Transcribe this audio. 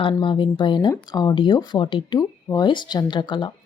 ஆன்மாவின் பயணம், audio 42, voice Chandrakala.